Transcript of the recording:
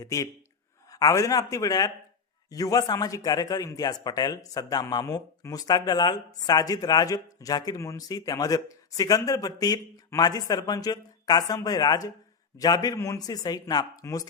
હતી. આવેદન આપતી વેળાએ યુવા સામાજિક કાર્યકર ઇમ્તિયાઝ પટેલ, સદ્દામ મામુ, મુસ્તાક દલાલ, સાજિદ રાજ, ઝાકીર મુનશી તેમજ સિકંદર ભટ્ટી, માજી સરપંચ કાસમભાઈ રાજ, જાબીર મુનશી સહિતના મુસ્લિમ.